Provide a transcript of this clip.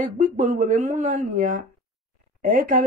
Egbe Igbo ne uwẹ vbe mu na nian, ẹ i ta